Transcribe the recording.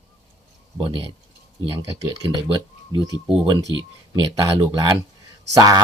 บ่แน่อิหยังก็เกิดขึ้นได้เบิด อยู่ที่ปู่เพิ่นที่เมตตาลูกหลาน